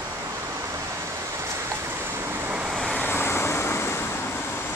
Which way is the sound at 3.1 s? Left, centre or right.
Left.